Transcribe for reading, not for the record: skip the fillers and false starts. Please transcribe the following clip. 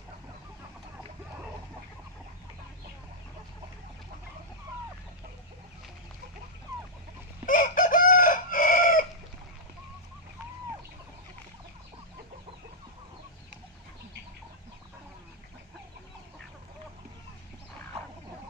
(no speech)